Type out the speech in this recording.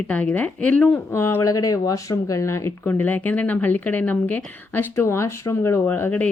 ಆಗಿದೆ. ಎಲ್ಲೂ ಒಳಗಡೆ ವಾಶ್ರೂಮ್ಗಳನ್ನ ಇಟ್ಕೊಂಡಿಲ್ಲ, ಯಾಕೆಂದರೆ ನಮ್ಮ ಹಳ್ಳಿ ಕಡೆ ನಮಗೆ ಅಷ್ಟು ವಾಶ್ರೂಮ್ಗಳು ಒಳಗಡೆ.